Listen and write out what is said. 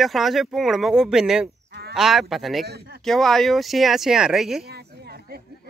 देखना से पुंगड़ में वो बिने आ पता नहीं क्यों आयो सिया सिया रह गई।